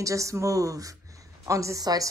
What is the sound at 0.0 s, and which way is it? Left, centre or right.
A woman's voice, right.